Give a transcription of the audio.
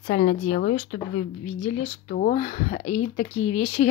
Специально делаю, чтобы вы видели, что и такие вещи.